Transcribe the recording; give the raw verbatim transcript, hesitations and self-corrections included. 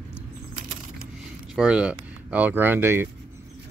As far as the Allagrande.